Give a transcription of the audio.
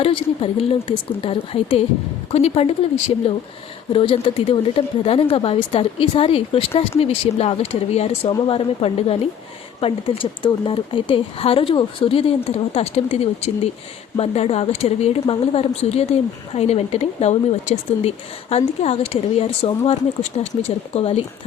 రోజుని పరిగణలోకి తీసుకుంటారు. అయితే కొన్ని పండుగల విషయంలో రోజంతా తిథి ఉండటం ప్రధానంగా భావిస్తారు. ఈసారి కృష్ణాష్టమి విషయంలో ఆగస్టు 26 సోమవారమే పండుగ అని పండితులు చెప్తూ ఉన్నారు. అయితే ఆ రోజు సూర్యోదయం తర్వాత అష్టమి తిథి వచ్చింది. మర్నాడు ఆగస్టు 27 మంగళవారం సూర్యోదయం అయిన వెంటనే నవమి వచ్చేస్తుంది. అందుకే ఆగస్టు 26 సోమవారమే కృష్ణాష్టమి జరుపుకోవాలి.